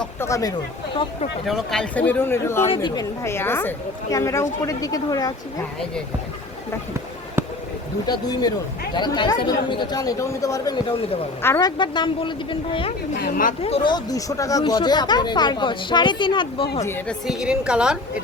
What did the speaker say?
টকটকা maroon. টকটকা। এটা হলো কালসে maroon, এটা লাল মেরুন। উপরে দিবেন ভাইয়া, ঠিক আছে? ক্যামেরা উপরের দিকে ধরে আছে যে। হ্যাঁ, এই যে, এই যে। দেখেন। দুইটা দুই মেরুন। যারা কালসে মেরুন নিতে চান, এটাও নিতে পারবেন, এটাও নিতে পারবেন। আরো একবার দাম বলে দিবেন ভাইয়া। হ্যাঁ, মাত্র 200 টাকা গজে 200 টাকা আপনারা এগুলো পার গজ, পাবেন। 3.5 হাত বহর। জি, এটা sea green colour.